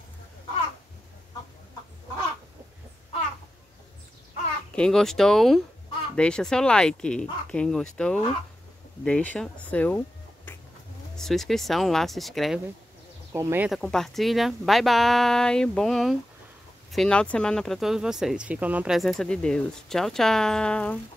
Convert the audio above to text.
Quem gostou, deixa seu like. Quem gostou, deixa sua inscrição lá, se inscreve, comenta, compartilha. Bye, bye. Bom final de semana para todos vocês. Ficam na presença de Deus. Tchau, tchau.